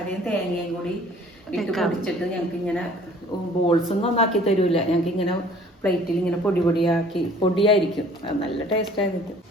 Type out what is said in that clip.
തേങ്ങയും കൂടി ഇട്ട് പൊടിച്ചിട്ട് ഞങ്ങൾക്ക് ഇങ്ങനെ ബോൾസ് ഒന്നും ഒന്നാക്കി തരൂല. ഞങ്ങൾക്ക് ഇങ്ങനെ പ്ലേറ്റിൽ ഇങ്ങനെ പൊടി പൊടിയാക്കി, പൊടിയായിരിക്കും. അത് നല്ല ടേസ്റ്റായിരിക്കും.